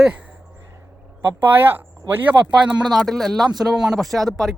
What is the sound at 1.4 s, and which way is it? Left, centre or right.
Speech, right.